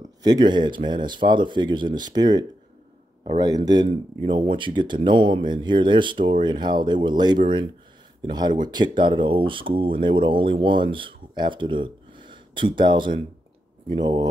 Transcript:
figureheads, man, as father figures in the spirit. All right. And then, you know, once you get to know them and hear their story and how they were laboring, you know, how they were kicked out of the old school and they were the only ones after the 2000, you know,